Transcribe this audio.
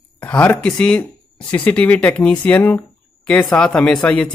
हर किसी CCTV technician के साथ हमेशा ये।